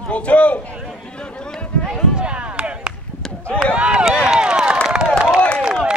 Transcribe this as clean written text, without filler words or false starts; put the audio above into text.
Goal two. Nice job. See ya. Yeah.